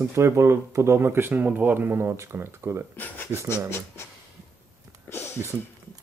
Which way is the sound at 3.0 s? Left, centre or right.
Left.